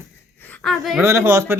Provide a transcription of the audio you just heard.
അതെ. ഇവിടെ വല്ല ഹോസ്പിറ്റൽ.